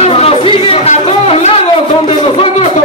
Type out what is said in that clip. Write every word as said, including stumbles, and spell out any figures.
Nos sigue a todos lados donde nosotros.